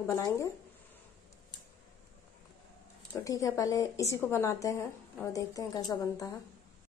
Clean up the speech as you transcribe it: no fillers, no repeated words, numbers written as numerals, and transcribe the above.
बनाएंगे। तो ठीक है, पहले इसी को बनाते हैं और देखते हैं कैसा बनता है।